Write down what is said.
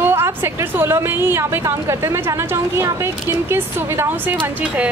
तो आप सेक्टर 16 में ही यहाँ पे काम करते हैं। मैं जानना चाहूँगी यहाँ पे किन किन सुविधाओं से वंचित है।